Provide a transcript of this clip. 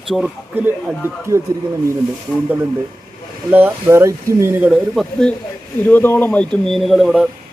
ചൊറുക്കിൽ അടുക്കി വെച്ചിരിക്കുന്ന മീനുണ്ട്, കൂന്തളുണ്ട്, അല്ല വെറൈറ്റി മീനുകൾ ഒരു 10-20ഓളം ഐറ്റം മീനുകൾ ഇവിടെ.